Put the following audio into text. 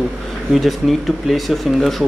You just need to place your fingers